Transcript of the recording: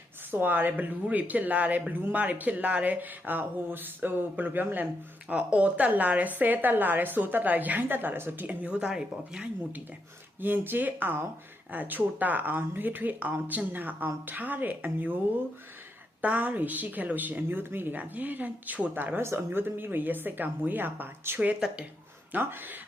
စွာတယ်ဘလူးတွေဖြစ်လာတယ်ဘလူးမတွေဖြစ်လာတယ်အာဟိုဟိုဘယ်လိုပြောမလဲအော်တက်လာတယ်ဆဲတက်လာတယ်ဆိုတက်လာတယ်ရိုင်းတက်လာတယ်ဆိုဒီအမျိုးသားတွေပေါ့အများကြီးမူတည်တယ်ယဉ်ကျေးအောင်အချိုတာအောင်နှွေးထွေးအောင်ကြင်နာအောင်ထားတဲ့အမျိုးသားတွေရှိခဲ့လို့ရှိရင်အမျိုးသမီးတွေကအများတန်းချိုတာတယ်ဘာလို့ဆိုအမျိုးသမီးတွေရဲ့စိတ်ကမွေးရာပါချွဲတတ်တယ်နော်။